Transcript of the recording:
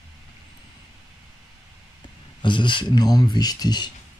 Also es ist enorm wichtig,